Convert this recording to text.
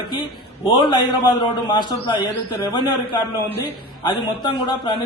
Old Hyderabad road master plan ఏదైతే revenue రికార్డులో ఉంది అది మొత్తం కూడా.